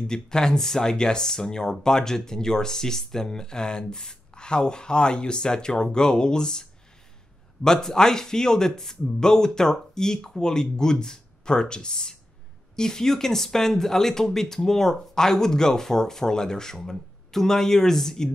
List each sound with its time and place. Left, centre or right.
0.0 s speech: centre